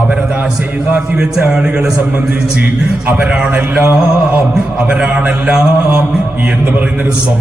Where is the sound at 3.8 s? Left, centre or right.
Right.